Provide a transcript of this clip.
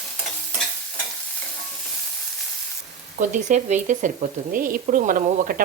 కొద్దిసేపు వేగితే సరిపోతుంది. ఇప్పుడు మనము ఒక